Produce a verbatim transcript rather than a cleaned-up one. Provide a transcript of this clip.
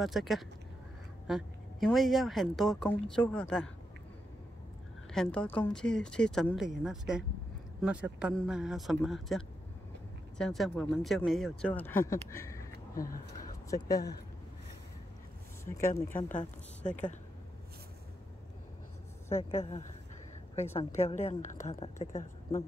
这个，啊，因为要很多工作的，很多工具去整理那些那些灯啊什么，这样，这样这样我们就没有做了。嗯，这个，这个你看它这个，这个非常漂亮，它的这个弄。